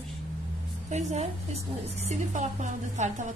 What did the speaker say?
Pois é, esqueci de falar com ela detalhe, tava.